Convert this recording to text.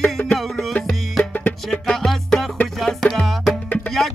نوروزی چقدر است خجسته. یک.